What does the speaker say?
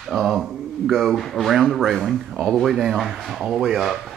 go around the railing, all the way down, all the way up.